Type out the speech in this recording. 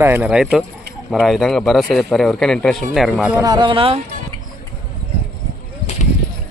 ఆయన రైతు. మరి ఆ విధంగా భరోసా చెప్పారు. ఎవరికైనా ఇంట్రెస్ట్ ఉంటే నేను మాట్లాడతాను.